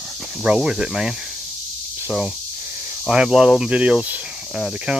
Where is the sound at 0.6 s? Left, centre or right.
Centre.